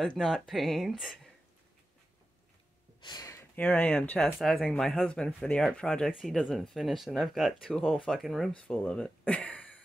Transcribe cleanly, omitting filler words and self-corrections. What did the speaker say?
Not paint. Here I am chastising my husband for the art projects he doesn't finish, and I've got two whole fucking rooms full of it.